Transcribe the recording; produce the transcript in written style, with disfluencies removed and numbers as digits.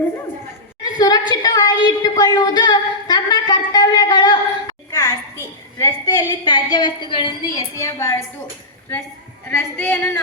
ಸುರಕ್ಷಿತವಾಗಿ ಇಟ್ಟುಕೊಳ್ಳುವುದು ನಮ್ಮ ಕರ್ತವ್ಯಗಳು. ಆಸ್ತಿ. ರಸ್ತೆಯಲ್ಲಿ ತ್ಯಾಜ್ಯ ವಸ್ತುಗಳನ್ನು ಎಸೆಯಬಾರದು. ರಸ್ತೆಯನ್ನು.